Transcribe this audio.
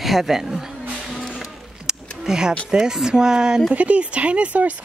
Heaven. They have this one. Look at these dinosaur.